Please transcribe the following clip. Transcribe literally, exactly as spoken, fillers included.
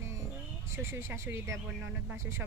শ্বশুর শাশুড়ি, দেবর, ননদ, ভাসুর সব।